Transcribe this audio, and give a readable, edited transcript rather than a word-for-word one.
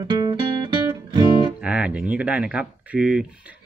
อย่างนี้ก็ได้นะครับ คือ